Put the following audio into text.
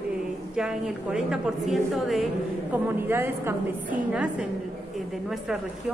Ya en el 40% de comunidades campesinas de nuestra región.